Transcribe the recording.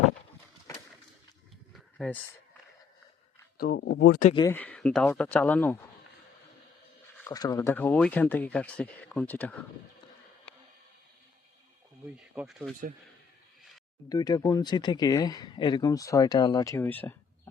ব্যাস। তো উপর থেকে দাওটা চালানো কষ্ট করে। দেখো ওইখান থেকে কাটছি কঞ্চিটা, খুবই কষ্ট হয়েছে। দুইটা কঞ্চি থেকে এরকম 6টা লাঠি হয়েছে।